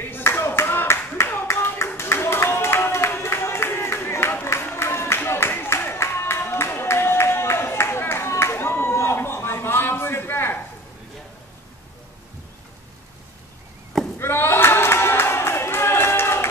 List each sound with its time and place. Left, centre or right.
0.0 s clapping: left
2.0 s a sound: left
14.1 s crowd: left